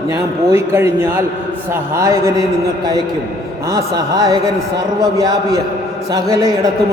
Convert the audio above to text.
ഞാൻ പോയി കഴിഞ്ഞാൽ സഹായകനെ നിങ്ങൾക്ക് അയക്കും. ആ സഹായകൻ സർവവ്യാപിയ, സകലയിടത്തും.